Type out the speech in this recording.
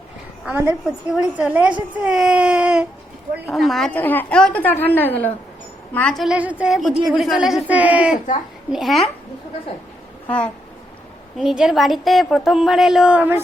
আমাদের পুচকি বুড়ি চলে এসেছে। মা চলে, হ্যাঁ, ওই তো চা ঠান্ডা হয়ে গেল। মা চলে এসেছে, পুচকি বুড়ি চলে এসেছে। হ্যাঁ হ্যাঁ, নিজের বাড়িতে প্রথমবার এলো আমার।